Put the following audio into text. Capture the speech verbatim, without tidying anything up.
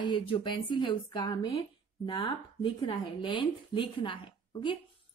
ये जो पेंसिल है उसका हमें नाप लिखना है, लेंथ लिखना है। ओके।